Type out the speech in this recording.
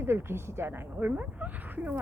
들 계시잖아요. 얼마나 훌륭한.